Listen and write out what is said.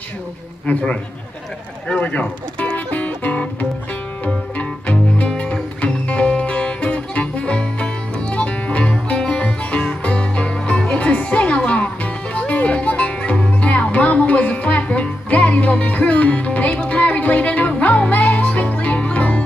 Children. That's right. Here we go. It's a sing-along. Now, Mama was a flapper, Daddy loved to croon. They both married late and a romance quickly bloomed.